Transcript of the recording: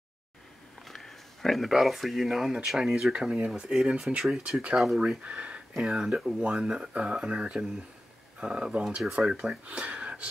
All right, in the battle for Yunnan, the Chinese are coming in with 8 infantry, 2 cavalry, and 1 American volunteer fighter plane.